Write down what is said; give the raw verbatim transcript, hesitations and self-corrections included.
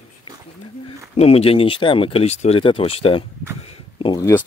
Ну, мы деньги не считаем, мы количество, говорит, этого считаем. Ну, вес.